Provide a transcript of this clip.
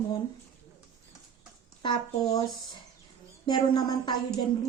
Tapos, meron naman tayo dyan.